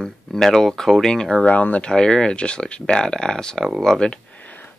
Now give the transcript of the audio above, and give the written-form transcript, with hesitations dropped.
Metal coating around the tire. It just looks badass. I love it.